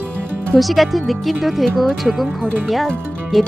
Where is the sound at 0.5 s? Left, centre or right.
Centre.